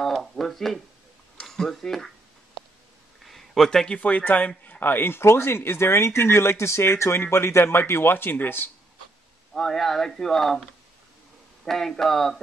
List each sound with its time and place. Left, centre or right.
0.0 s a sound: centre
1.4 s speech: centre
3.3 s a man's voice: centre; by 8.6 s left
9.5 s speech: centre
11.6 s speech: centre